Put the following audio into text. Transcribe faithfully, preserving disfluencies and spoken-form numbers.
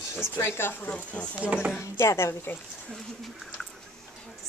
Just break off a little piece. Yeah, that would be great.